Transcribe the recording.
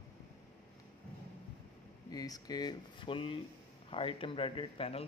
ये इसके full height embroidered panel.